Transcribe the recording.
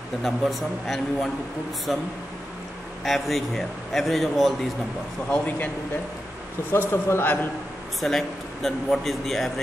The number sum, and we want to put some average here, average of all these numbers. So how we can do that? So first of all, I will select then what is the average.